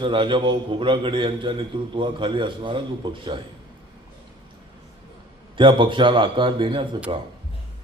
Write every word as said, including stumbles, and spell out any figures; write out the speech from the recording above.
राजाभाऊ खोब्रागडे यांच्या नेतृत्वाखाली असणारा जो पक्ष आहे, त्या पक्षाला आकार देण्याचं काम.